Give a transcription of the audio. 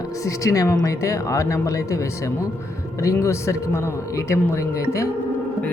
16 mm అయితే 6 నెంబర్లు అయితే వేసాము. రింగ్ వచ్చేసరికి మనం 8 mm రింగ్ అయితే.